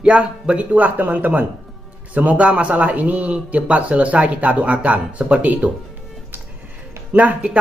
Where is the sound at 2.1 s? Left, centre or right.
Right.